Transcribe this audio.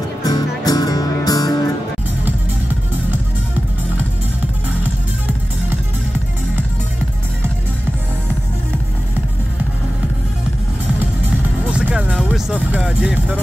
Музыкальная выставка, день второй.